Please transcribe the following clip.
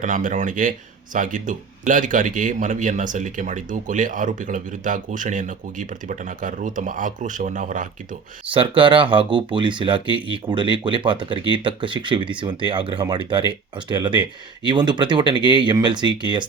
ಮೆರವಣಿಗೆ ಸಾಗಿದ್ದು, ಜಿಲ್ಲಾಧಿಕಾರಿಗೆ ಮನವಿಯನ್ನ ಸಲ್ಲಿಕೆ ಮಾಡಿದ್ದು, ಕೊಲೆ ಆರೋಪಿಗಳ ವಿರುದ್ಧ ಘೋಷಣೆಯನ್ನು ಕೂಗಿ ಪ್ರತಿಭಟನಾಕಾರರು ತಮ್ಮ ಆಕ್ರೋಶವನ್ನು ಹೊರಹಾಕಿದ್ದು, ಸರ್ಕಾರ ಹಾಗೂ ಪೊಲೀಸ್ ಇಲಾಖೆ ಈ ಕೂಡಲೇ ಕೊಲೆಪಾತಕರಿಗೆ ತಕ್ಕ ಶಿಕ್ಷೆ ವಿಧಿಸುವಂತೆ ಆಗ್ರಹ ಮಾಡಿದ್ದಾರೆ. ಅಷ್ಟೇ ಅಲ್ಲದೆ ಈ ಒಂದು ಪ್ರತಿಭಟನೆಗೆ ಎಂಎಲ್ಸಿ ಕೆಎಸ್.